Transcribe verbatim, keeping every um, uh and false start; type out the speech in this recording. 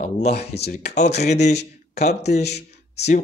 Аллагь хьиз рикӀал хъигъидиш, капӀ тиш, сив.